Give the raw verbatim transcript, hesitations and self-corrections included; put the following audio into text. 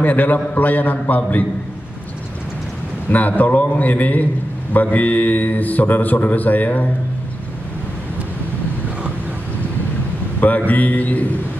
Adalah pelayanan publik. Nah, tolong ini bagi saudara-saudara saya, bagi.